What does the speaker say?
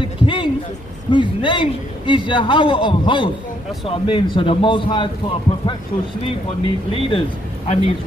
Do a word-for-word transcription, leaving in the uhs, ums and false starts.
The king whose name is Yahweh of hosts. That's what I mean. So the Most High put a perpetual sleep on these leaders and these.